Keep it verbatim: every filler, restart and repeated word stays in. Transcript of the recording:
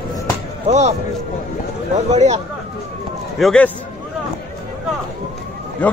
हो, बहुत बढ़िया। Yogesh.